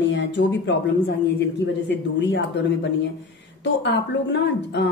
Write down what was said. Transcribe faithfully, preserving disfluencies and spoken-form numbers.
है, जो भी प्रॉब्लम्स आई हैं जिनकी वजह से दूरी आप दोनों में बनी है, तो आप लोग ना।